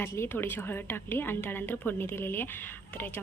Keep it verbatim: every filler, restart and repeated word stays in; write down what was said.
घातली, थोडीशी हळद टाकली आणि त्यानंतर फोडणी दिलेली आहे. तर याच्या.